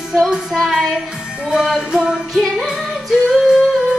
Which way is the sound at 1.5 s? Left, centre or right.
Centre.